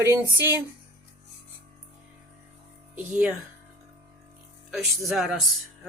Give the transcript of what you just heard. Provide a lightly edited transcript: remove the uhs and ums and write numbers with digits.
Корінці є ось зараз.